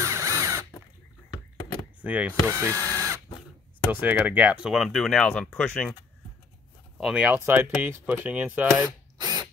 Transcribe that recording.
See, I can still see I got a gap. So what I'm doing now is I'm pushing on the outside piece, pushing inside.